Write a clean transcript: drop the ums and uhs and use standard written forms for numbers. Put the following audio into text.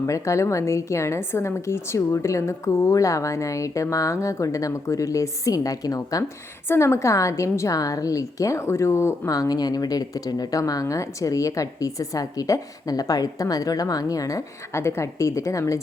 മാമ്പഴക്കാലം വന്നിരിക്കുകയാണ്. സോ നമുക്ക് ഈ ചൂടിലൊന്ന് കൂളാവാനായിട്ട് മാങ്ങ കൊണ്ട് നമുക്കൊരു ലസ്സി ഉണ്ടാക്കി നോക്കാം. സോ നമുക്ക് ആദ്യം ജാറിലേക്ക് ഒരു മാങ്ങ ഞാനിവിടെ എടുത്തിട്ടുണ്ട് കേട്ടോ. മാങ്ങ ചെറിയ കട്ട് പീസസ് ആക്കിയിട്ട്, നല്ല പഴുത്ത മധുരമുള്ള മാങ്ങയാണ്, അത് കട്ട് ചെയ്തിട്ട് നമ്മൾ